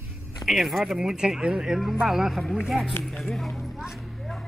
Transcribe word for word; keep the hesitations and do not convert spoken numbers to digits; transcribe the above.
Ele roda muito, ele, ele não balança muito, é aqui, tá vendo?